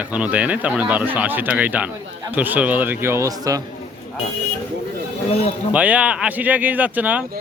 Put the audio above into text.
এখনো দেয় নাই, তার মানে 1280 টাকাই ডান। শস্যের বাজারে কি অবস্থা ভাইয়া? 80 টাকা কেজি যাচ্ছে না?